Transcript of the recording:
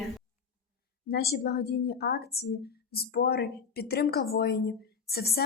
Наші благодійні акції, збори, підтримка воїнів – це все.